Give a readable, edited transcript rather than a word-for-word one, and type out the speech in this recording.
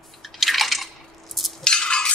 (no speech)